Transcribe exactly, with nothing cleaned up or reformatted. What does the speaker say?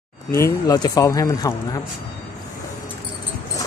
นี้เราจะซ้อมให้มันเห่านะครับ